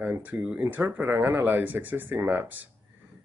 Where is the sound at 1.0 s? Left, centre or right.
Right.